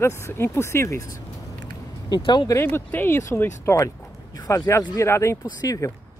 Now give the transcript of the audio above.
Impossíveis. Então o Grêmio tem isso no histórico, de fazer as viradas impossíveis.